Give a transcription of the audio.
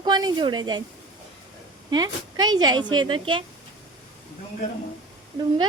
કોની જોડે જાય? હે, કઈ જાય છે તો કે? ડુંગરમાં. ડુંગર.